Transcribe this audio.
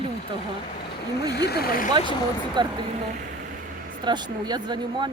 Лютого. І ми їдемо і бачимо цю картину страшну. Я дзвоню мамі.